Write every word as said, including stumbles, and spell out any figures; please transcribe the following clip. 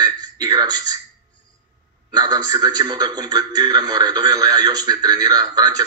igračice. Nadam se da ćemo da kompletiramo redove, Lea još ne trenira, vraća.